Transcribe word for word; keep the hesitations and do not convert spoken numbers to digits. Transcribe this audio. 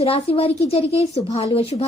రాశి వారికి జరిగే శుభాలు అశుభాలు.